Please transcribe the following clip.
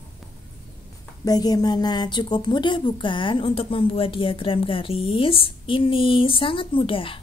Bagaimana, cukup mudah bukan untuk membuat diagram garis? Ini sangat mudah.